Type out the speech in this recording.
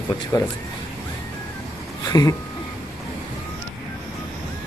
こっちから。